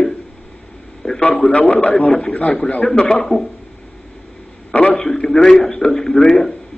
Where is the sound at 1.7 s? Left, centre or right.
Left.